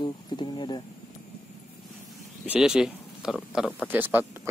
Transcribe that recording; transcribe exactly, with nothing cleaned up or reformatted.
Kepiting ini ada. Bisa aja sih, taruh taruh pakai sepatu.